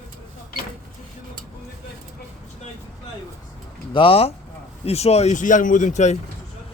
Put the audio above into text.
Починають відклеюватися. Да? І що, як ми будемо цей?